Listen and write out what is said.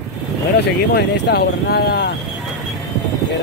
Bueno, seguimos en esta jornada.